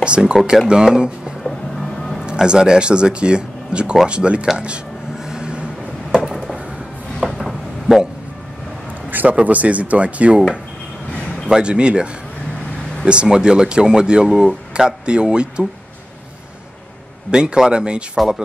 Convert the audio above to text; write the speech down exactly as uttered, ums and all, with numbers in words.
Sem qualquer dano as arestas aqui de corte do alicate. Bom, vou mostrar para vocês então aqui o Weidmüller. Esse modelo aqui é o modelo K T oito. Bem claramente fala para